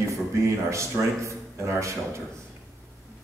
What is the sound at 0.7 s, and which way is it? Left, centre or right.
Speech, right.